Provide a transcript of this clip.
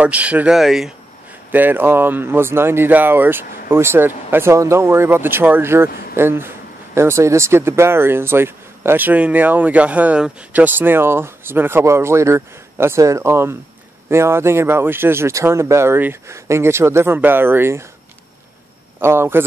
Today that was $90, but we said, I told him don't worry about the charger, and we say just get the battery. And it's like, actually now when we got home, just now, it's been a couple hours later, I said, now I'm thinking about we should just return the battery and get you a different battery, because